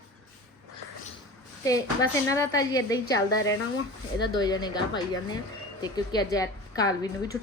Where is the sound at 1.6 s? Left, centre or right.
Centre.